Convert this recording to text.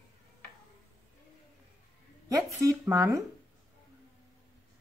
Jetzt sieht man,